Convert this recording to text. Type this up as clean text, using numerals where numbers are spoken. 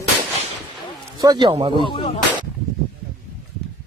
ဆွဲကြည့်အောင်ပါကိုကြီး။